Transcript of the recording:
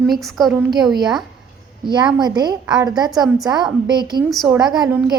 Mix करून घेऊया. यामध्ये अर्धा चमचा बेकिंग सोडा घालून घ्यायचा.